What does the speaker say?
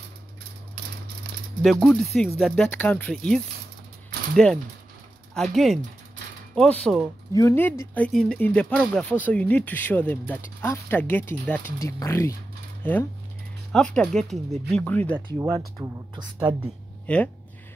The good things that that country is. Then again, also you need in the paragraph also you need to show them that after getting that degree, after getting the degree that you want to study,